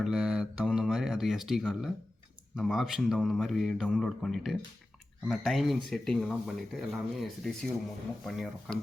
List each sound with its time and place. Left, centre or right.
0.0 s speech: centre